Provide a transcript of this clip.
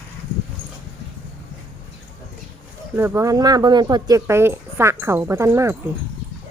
เลิกบ่ทันมาบ่แม่นพ่อเจ๊กไปสะเขาบ่ทันมาติ